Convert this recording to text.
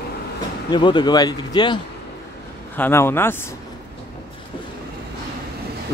Не буду говорить где. Она у нас.